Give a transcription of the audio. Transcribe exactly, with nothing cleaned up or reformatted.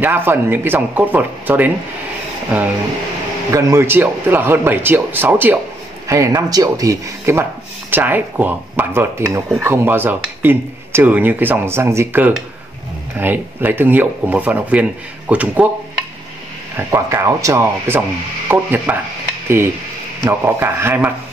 Đa phần những cái dòng cốt vợt cho đến uh, gần mười triệu, tức là hơn bảy triệu, sáu triệu hay là năm triệu thì cái mặt trái của bản vợt thì nó cũng không bao giờ in, trừ như cái dòng Zhang Jike. Đấy, lấy thương hiệu của một vận động viên của Trung Quốc quảng cáo cho cái dòng cốt Nhật Bản thì nó có cả hai mặt.